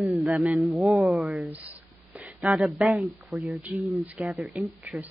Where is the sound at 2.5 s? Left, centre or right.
Centre.